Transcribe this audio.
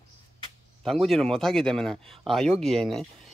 담그지를 못하게 되면은, 아, 여기에는.